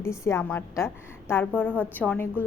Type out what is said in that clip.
দিছি আমারটা। তারপর হচ্ছে অনেকগুলো।